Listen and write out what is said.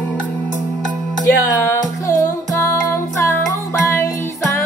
Chờ thương con sao bay.